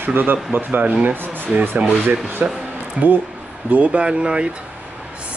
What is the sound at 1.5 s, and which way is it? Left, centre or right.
Speech, right.